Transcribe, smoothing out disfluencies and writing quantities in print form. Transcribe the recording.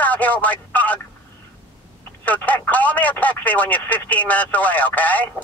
Out here with my dog. So call me or text me when you're 15 minutes away, okay?